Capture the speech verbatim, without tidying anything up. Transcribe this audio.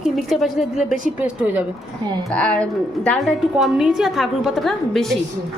কি মিক্সচার মেশিনে দিলে বেশি পেস্ট হয়ে যাবে। হ্যাঁ। আর ডালটা একটু কম নিয়েছি আর থাকুর পাতাটা বেশি। বেশি।